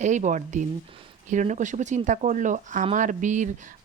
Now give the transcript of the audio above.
এই বর দিন। হিরণ্যকশিপু চিন্তা করলো, আমার বীর।